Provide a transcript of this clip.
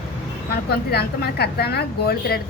మనకు కొంత ఇదంతా మన కర్దానా గోల్డ్ థ్రెడ్.